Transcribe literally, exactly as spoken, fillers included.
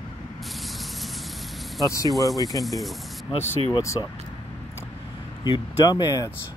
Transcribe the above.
Let's see what we can do. Let's see what's up. You dumb ads.